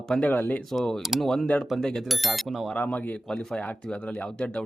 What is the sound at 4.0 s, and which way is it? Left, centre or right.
Speech, left.